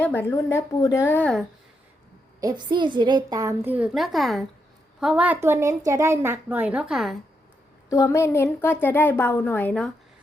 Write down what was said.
บัดรุ่นเด้อปูเด้อ FC สิได้ตามถึกนะค่ะ เพราะว่าตัวเน้นจะได้หนักหน่อยเนาะค่ะ ตัวไม่เน้นก็จะได้เบาหน่อยเนาะ